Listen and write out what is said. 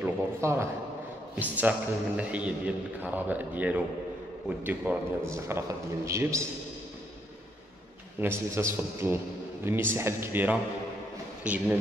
الغرفة راه مستقل من ناحية ديال الكهرباء ديالو والديكور ديال الزخرفه ديال الجبس. الناس اللي تتفضل المساحة الكبيرة جبنا.